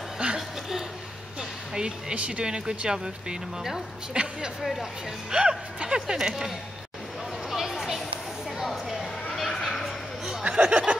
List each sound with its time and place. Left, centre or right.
0.2 s chuckle: right
1.8 s speech: right
2.1 s speech: right
2.4 s speech: right
4.6 s speech: centre
5.3 s speech: right
5.9 s speech: centre
7.4 s a sound: centre
9.6 s a sound: centre
10.5 s a sound: right